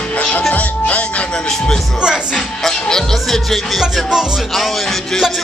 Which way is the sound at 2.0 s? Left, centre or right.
Centre.